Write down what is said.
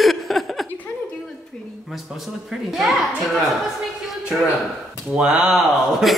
You kind of do look pretty. Am I supposed to look pretty? Yeah, makeup's supposed to make you look pretty. Turn around. Wow.